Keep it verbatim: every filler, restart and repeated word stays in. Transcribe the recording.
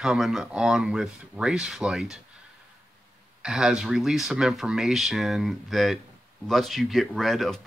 Coming on with RaceFlight has released some information that lets you get rid of